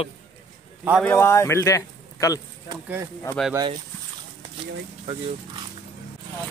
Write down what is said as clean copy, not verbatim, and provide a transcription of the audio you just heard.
हाँ भैया बाय, मिलते हैं कल। ओके हाँ बाय बाय। ठीक है भाई, Fuck you.